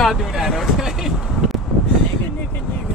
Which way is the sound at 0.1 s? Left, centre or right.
Centre.